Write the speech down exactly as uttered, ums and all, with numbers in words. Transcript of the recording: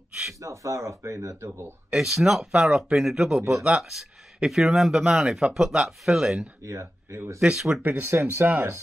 It's not far off being a double. It's not far off being a double, but Yeah. that's, if you remember, man, if I put that fill in, Yeah, it was. This would be the same size.